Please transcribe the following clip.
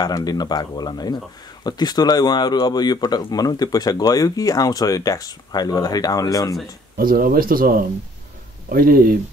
कारणले नपाएको होलान् होइन। त्यस्तोलाई उहाँहरू अब यो पटक भनौँ त्यो पैसा गयो कि आउँछ ट्याक्स फाइल गर्दाखेरि ल्याउनु? हजुर, अब यस्तो छ, अहिले।